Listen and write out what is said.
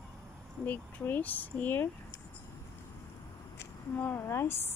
Big trees here. More rice.